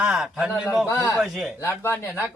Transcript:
ઠંડીમાં ખૂબ હશે. લાડવા નેના.